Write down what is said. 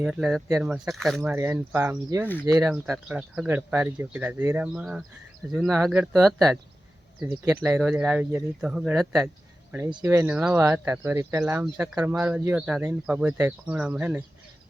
એટલે અત્યારમાં ચક્કર મારી એને પા આમ ગયો ને જયરામ તા થોડાક હગડ પારી ગયો. કીધા જયરામમાં જૂના હગડ તો હતા જ, તેથી કેટલાય રોજડ આવી ગયા એ તો હગડ હતા જ, પણ એ સિવાયના નવા હતા. તો વળી પહેલાં આમ ચક્કર મારવા ગયો ત્યાં એની પા બધા ખૂણામાં હે ને.